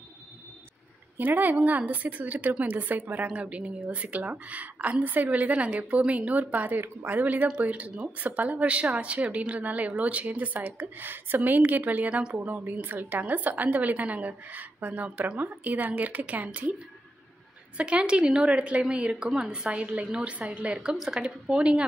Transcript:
என்னடா இவங்க அந்த சைடு சுற்றிட்டு திரும்ப இந்த சைடு வராங்க அப்படின்னு நீங்கள் யோசிக்கலாம். அந்த சைடு வழி தான் நாங்கள் எப்போவுமே இன்னொரு பாதை இருக்கும், அது வழி தான் போயிட்டு இருந்தோம். ஸோ பல வருஷம் ஆச்சு அப்படின்றதுனால எவ்வளோ சேஞ்சஸ் ஆயிருக்கு. So main gate வழியாக தான் போகணும் அப்படின்னு சொல்லிட்டாங்க. ஸோ அந்த வழி தான் நாங்கள் வந்தோம். அப்புறமா இது அங்கே இருக்க canteen. So canteen இன்னொரு இடத்துலையுமே இருக்கும், அந்த சைடில் இன்னொரு சைடில் இருக்கும். ஸோ கண்டிப்பாக போனீங்க.